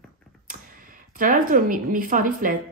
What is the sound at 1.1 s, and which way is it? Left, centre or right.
Speech, right.